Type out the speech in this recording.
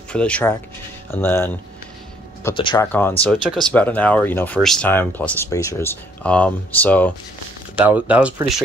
For the track, and then put the track on. So it took us about an hour, you know, first time plus the spacers. So that was pretty